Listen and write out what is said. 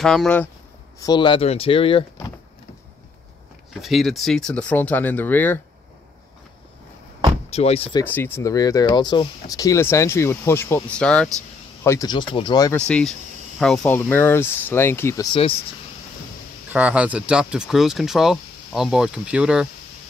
Camera, full leather interior. You've heated seats in the front and in the rear. Two Isofix seats in the rear there also. It's keyless entry with push button start, height adjustable driver seat, power folding mirrors, lane keep assist. Car has adaptive cruise control, onboard computer.